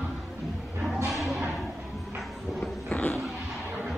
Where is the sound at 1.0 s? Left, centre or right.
Centre.